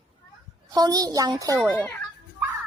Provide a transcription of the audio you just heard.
성이 양태호예요.